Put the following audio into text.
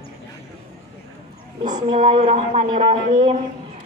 Bismillahirrahmanirrahim.